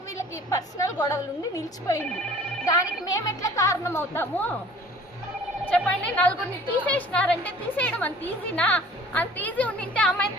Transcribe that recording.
వీళ్ళకి పర్సనల్ గొడవలు ఉండి నిలిచిపోయింది. దానికి మేము ఎట్లా కారణం అవుతాము చెప్పండి? నలుగురిని తీసేసినారంటే తీసేయడం అంత ఈజీనా? అంత ఈజీ ఉండింటే అమ్మాయిని.